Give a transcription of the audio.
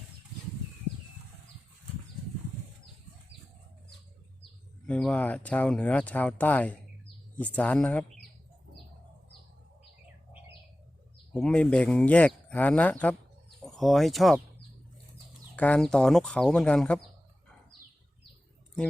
ไม่ว่าชาวเหนือชาวใต้ อีสานนะครับ ผมไม่แบ่งแยกฐานะครับ ขอให้ชอบ การต่อนกเขาเหมือนกันครับ นี่